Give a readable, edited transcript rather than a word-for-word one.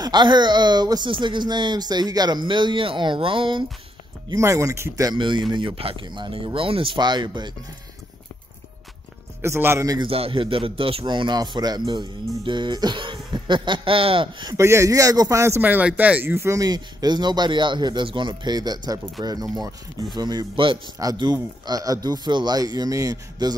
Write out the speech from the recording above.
I heard, what's this nigga's name? Say he got a million on Rone. You might want to keep that million in your pocket, my nigga. Rone is fire, but there's a lot of niggas out here that'll dust Rone off for that million. You did. But yeah, you gotta go find somebody like that. You feel me? There's nobody out here that's gonna pay that type of bread no more. You feel me? But I do feel like, you know what I mean? There's